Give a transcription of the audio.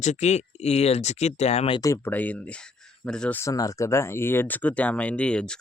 ఈ ఎడ్జ్కి తేమ అయితే ఇప్పుడు అయ్యింది. మీరు చూస్తున్నారు కదా, ఈ ఎడ్జ్కు తేమ అయింది, ఈ ఎడ్జ్కు.